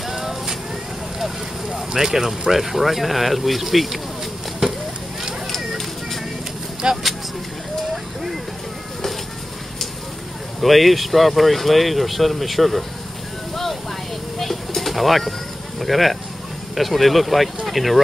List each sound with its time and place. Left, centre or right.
0.0 s vehicle: centre
1.2 s speech: centre
6.8 s vehicle: right
7.9 s a sound: centre
10.6 s speech: centre
14.4 s pigeon: centre
15.8 s speech: centre